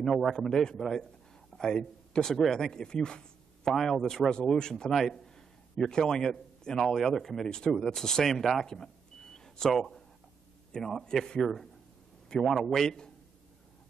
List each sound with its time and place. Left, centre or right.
0.0 s a man's voice: centre
3.7 s speech: centre
4.3 s speech: centre
5.1 s a sound: centre
6.8 s speech: centre
8.6 s a sound: centre
10.7 s speech: centre